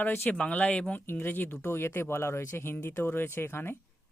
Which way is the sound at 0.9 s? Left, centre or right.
Left.